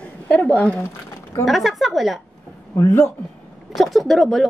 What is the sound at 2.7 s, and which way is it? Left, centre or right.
Speech, left.